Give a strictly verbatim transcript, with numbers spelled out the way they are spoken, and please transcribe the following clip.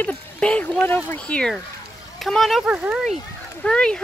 At the big one over here. Come on over, hurry, hurry, hurry.